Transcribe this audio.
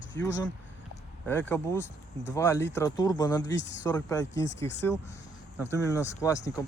Fusion EcoBoost, 2 літра турбо на 245 кінських сил. Автомобіль у нас в класній.